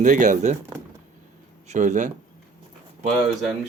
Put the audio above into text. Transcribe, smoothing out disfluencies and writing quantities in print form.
Geldi. Şöyle. Bayağı özenmiş.